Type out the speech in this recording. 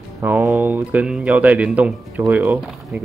然后跟腰带联动就会有那个。